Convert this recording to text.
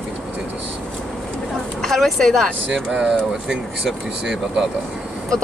Potatoes. How do I say that? Same thing except you say batata.